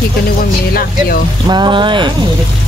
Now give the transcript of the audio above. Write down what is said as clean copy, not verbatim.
พี่ก็นึกว่ามีรากเดียว ไม่